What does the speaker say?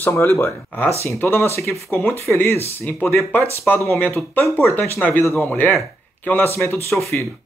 Samuel Libânio. Ah, sim, toda a nossa equipe ficou muito feliz em poder participar de um momento tão importante na vida de uma mulher, que é o nascimento do seu filho.